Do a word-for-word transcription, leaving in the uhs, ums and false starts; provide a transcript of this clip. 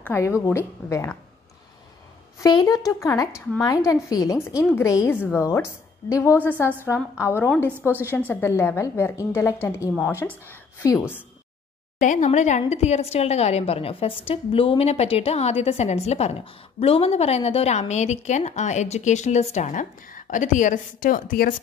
കഴിവ് കൂടി വേണം. Failure to connect mind and feelings, in Gray's words, divorces us from our own dispositions at the level where intellect and emotions fuse. ഇവിടെ നമ്മൾ രണ്ട് തിയറിസ്റ്റുകളുടെ കാര്യം പറഞ്ഞു. ഫസ്റ്റ് ബ്ലൂമിനെ പറ്റിയിട്ട് ആദ്യത്തെ സെൻറ്റൻസിൽ പറഞ്ഞു. ബ്ലൂം എന്ന് പറയുന്നത് ഒരു അമേരിക്കൻ എഡ്യൂക്കേഷണലിസ്റ്റ് ആണ്, ഒരു തിയറിസ്റ്റ് തിയറിസ്റ്റ്.